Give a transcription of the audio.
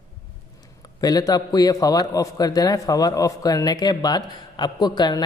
पहले तो आपको ये पावर ऑफ कर देना है। पावर ऑफ करने के बाद आपको करना